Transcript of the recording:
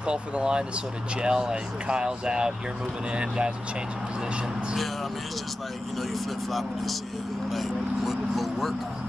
For the line to sort of gel, like Kyle's out, you're moving in, guys are changing positions. Yeah, I mean, it's just like, you know, you flip-flopping and seeing, like, what will work.